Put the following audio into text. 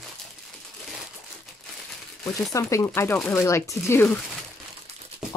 which is something I don't really like to do.